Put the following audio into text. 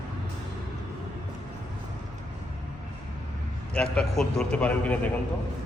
একটা খুঁত ধরতে পারেন কিনা দেখুন তো।